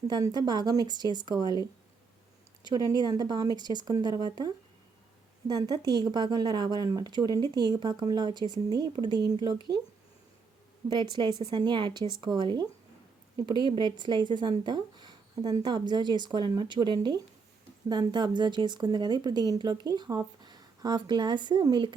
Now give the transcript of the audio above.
ఇదంతా బాగా మిక్స్ చేసుకోవాలి. చూడండి, ఇదంతా బాగా మిక్స్ చేసుకున్న తర్వాత ఇదంతా తీగ పాకంలా రావాలన్నమాట. చూడండి, తీగ పాకంలా వచ్చేసింది. ఇప్పుడు దీంట్లోకి బ్రెడ్ స్లైసెస్ అన్నీ యాడ్ చేసుకోవాలి. ఇప్పుడు ఈ బ్రెడ్ స్లైసెస్ అంతా అదంతా అబ్జర్వ్ చేసుకోవాలన్నమాట. చూడండి, ఇదంతా అబ్జర్వ్ చేసుకుంది కదా. ఇప్పుడు దీంట్లోకి half glass milk.